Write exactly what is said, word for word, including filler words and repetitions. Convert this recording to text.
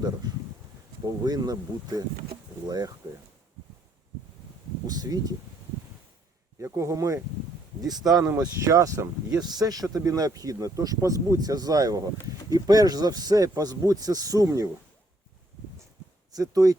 Подорож повинна бути легкою. У світі, якого ми дістанемо з часом, є все, що тобі необхідно, тож позбудься зайвого. І перш за все позбудься сумніву. Це той